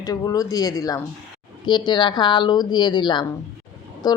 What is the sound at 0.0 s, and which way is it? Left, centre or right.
A woman's voice, centre.